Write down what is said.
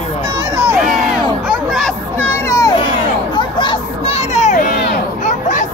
Snyder! Arrest Snyder! Arrest Snyder! Arrest.